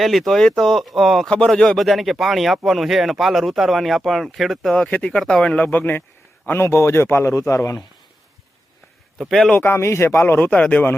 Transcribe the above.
પેલી તો એ તો ખબર જ હોય બધાને કે પાણી આપવાનું છે અને પાલર ઉતારવાની. આપણ ખેડૂત ખેતી કરતા હોય ને લગભગ ને અનુભવ જ હોય પાલર ઉતારવાનું. તો પહેલું કામ એ છે, પાલર ઉતારી દેવાનું.